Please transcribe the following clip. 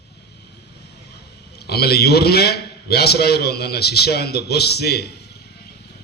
ಆಮೇಲೆ ಇವ್ರನ್ನೇ ವ್ಯಾಸರಾಯರು ನನ್ನ ಶಿಷ್ಯ ಎಂದು ಘೋಷಿಸಿ.